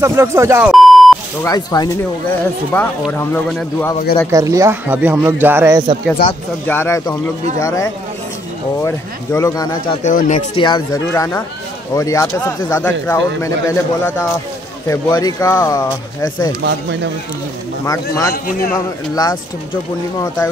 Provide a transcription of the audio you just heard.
सब लोग सो जाओ। तो गाइस फाइनली हो गया है सुबह और हम लोगों ने दुआ वगैरह कर लिया। अभी हम लोग जा रहे हैं सबके साथ, सब जा रहा है तो हम लोग भी जा रहे हैं। और जो लोग आना चाहते हो नेक्स्ट ईयर ज़रूर आना। और यहाँ पे सबसे ज़्यादा क्राउड मैंने पहले बोला था फरवरी का ऐसे माघ महीना में माघ पूर्णिमा लास्ट जो पूर्णिमा होता है।